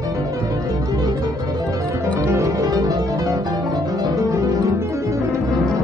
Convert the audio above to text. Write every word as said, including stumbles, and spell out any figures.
(no speech)